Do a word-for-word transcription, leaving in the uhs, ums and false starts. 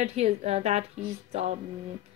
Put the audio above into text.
His, uh, that he's um,